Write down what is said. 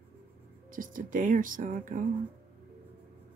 Just a day or so ago.